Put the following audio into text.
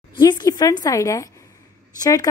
ये इसकी front side है। शर्ट का।